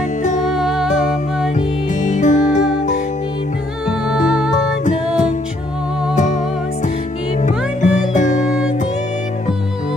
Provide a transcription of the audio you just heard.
Santa Maria, Ina ng Diyos, ipanalangin mo.